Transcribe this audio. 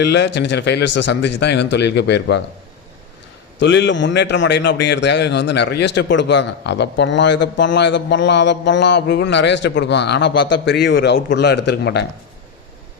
இல்லை சின்ன சின்ன ஃபெயிலியர்ஸை சந்திச்சு தான் இவங்க வந்து தொழிலுக்கு போயிருப்பாங்க. தொழிலில் முன்னேற்றம் அடையணும் அப்படிங்கிறதுக்காக இவங்க வந்து நிறைய ஸ்டெப் எடுப்பாங்க. அதை பண்ணலாம், இதை பண்ணலாம், இதை பண்ணலாம், அதை பண்ணலாம் அப்படி இப்படின்னு நிறைய ஸ்டெப் எடுப்பாங்க. ஆனால் பார்த்தா பெரிய ஒரு அவுட்புட்லாம் எடுத்துருக்க மாட்டாங்க.